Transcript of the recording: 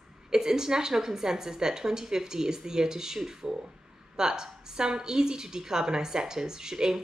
It's international consensus that 2050 is the year to shoot for, but some easy-to-decarbonize sectors should aim